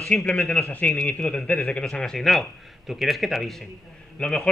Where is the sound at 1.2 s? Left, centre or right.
Centre.